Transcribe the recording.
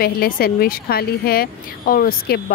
पहले सैंडविच खा ली है और उसके।